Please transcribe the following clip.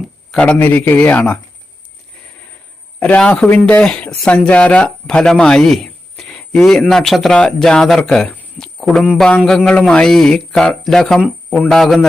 കടന്നിരിക്കുകയാണ്. രാഹുവിന്റെ സഞ്ചാര ഫലമായി ഈ നക്ഷത്ര ജാതർക്ക് കുടുംബാംഗങ്ങളുമായി കലഹം ഉണ്ടാകുന്ന.